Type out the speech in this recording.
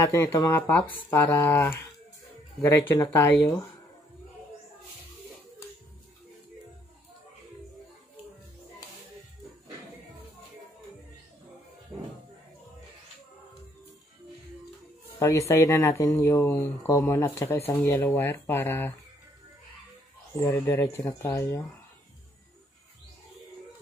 Natin ito mga paps para diretso na tayo. Pag-isahin na natin yung common at saka isang yellow wire para dire-diretso na tayo.